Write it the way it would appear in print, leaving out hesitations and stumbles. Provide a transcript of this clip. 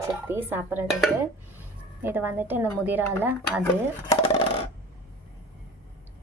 சித்தி சாப்பிட்றதுக்கு. இது வந்துட்டு இந்த முதிரால அது.